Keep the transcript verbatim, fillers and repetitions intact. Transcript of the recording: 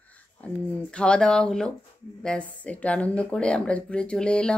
খাওয়া দাওয়া হলো, ব্যাস একটু আনন্দ করে আমরা ঘুরে চলে এলাম।